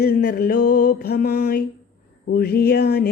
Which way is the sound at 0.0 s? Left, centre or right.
Left.